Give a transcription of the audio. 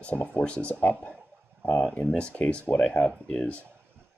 Sum of forces up. In this case, what I have is